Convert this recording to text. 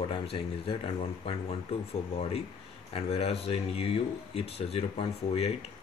What I'm saying is that, and 1.12 for body, and whereas in UU it's 0.48.